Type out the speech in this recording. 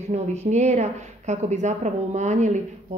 Novih mjera kako bi zapravo umanjili.